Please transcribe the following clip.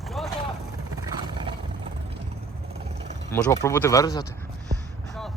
Може, попробувати вверх взяти?